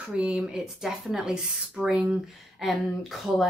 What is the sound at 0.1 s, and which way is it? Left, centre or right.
Speech, centre.